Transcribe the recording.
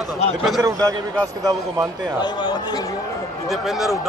दीपेंद्र हुड्डा के विकास के दावों को मानते हैं आप? दीपेंद्र हुड्डा।